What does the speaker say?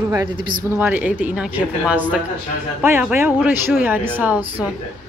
Ver dedi. Biz bunu var ya evde inan ki yapamazdık. Baya baya uğraşıyor yani sağ olsun.